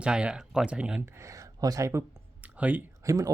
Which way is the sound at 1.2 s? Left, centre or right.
Right.